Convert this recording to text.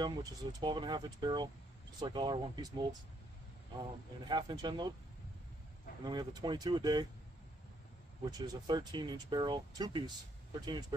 Which is a 12.5 inch barrel, just like all our one-piece molds, and a half inch end load. And then we have the 22 a day, which is a 13-inch barrel, two-piece, 13-inch barrel.